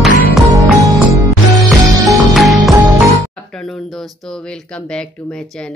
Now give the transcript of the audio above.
Afternoon दोस्तों, welcome back to my channel.